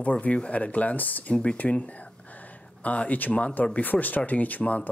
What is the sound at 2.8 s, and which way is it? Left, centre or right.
Speech, left.